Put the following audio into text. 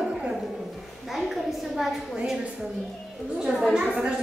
Какая буква? Данька рисовать хочет. Сейчас, Данечка, подожди.